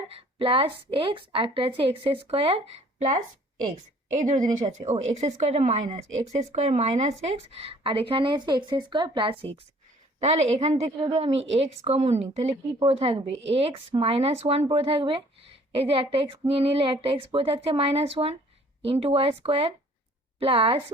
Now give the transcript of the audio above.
Plus x, আর একটা আছে x square plus x. এই দুটো জিনিস আছে। ও, এক্স স্কোয়ারটা minus, x square minus x, আর এখানে আছে x square plus x. তাহলে এখান থেকে যদি আমি এক্স কমন নিই, তাহলে কী পড়ে থাকবে? X minus one পড়ে থাকবে। এই যে একটা এক্স নিয়ে নিলে একটা এক্স পড়ে থাকছে, minus one into y square plus.